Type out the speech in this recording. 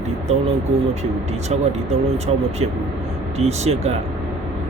ဒီ3လုံး9မဖြစ်ဘူး။ဒီ6ကဒီ3လုံး6မဖြစ်ဘူး။ဒီ8က